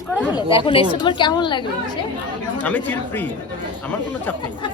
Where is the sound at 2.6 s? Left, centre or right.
Centre.